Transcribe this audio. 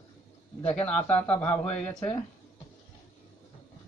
দেখেন আটা আটা ভাব হয়ে গেছে।